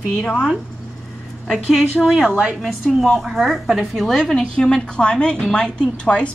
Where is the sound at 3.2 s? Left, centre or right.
Centre; by 6.3 s left.